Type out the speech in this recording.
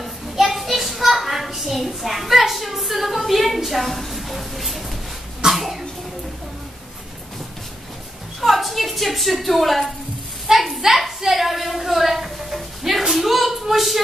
Ja przecież kocham księcia. Weź się, synu, w objęcia. Chodź, niech cię przytulę. Tak zawsze robią króle. Niech lud mu się.